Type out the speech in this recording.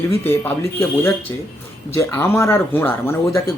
এলবিতে পাবলিককে বোঝাচ্ছে যে আমার আর ঘোড়ার, মানে ও যাকে